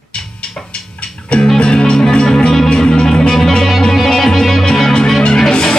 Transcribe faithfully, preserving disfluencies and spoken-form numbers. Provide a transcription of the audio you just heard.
(no speech)